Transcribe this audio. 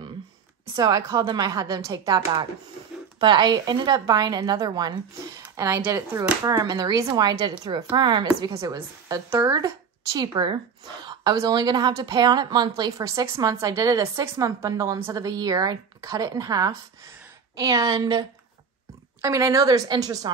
So I called them, I had them take that back. But I ended up buying another one, and I did it through Affirm. And the reason why I did it through Affirm is because it was a third cheaper. I was only going to have to pay on it monthly for 6 months. I did it a 6-month bundle instead of a year. I cut it in half. And I mean, I know there's interest on